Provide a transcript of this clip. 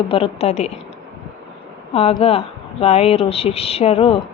ಬರುತ್ತದೆ. ಆಗ ರಾಯರ ಶಿಷ್ಯರು.